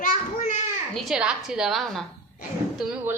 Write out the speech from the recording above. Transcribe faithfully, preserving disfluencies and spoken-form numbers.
নিচে রাখছি, দাঁড়াও না। তুমি বল।